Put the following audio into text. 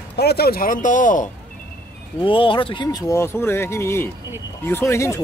하나짱은 잘한다. 우와, 하나짱 힘 좋아. 손에 힘이. 그니까. 이거 손에 힘 좋아.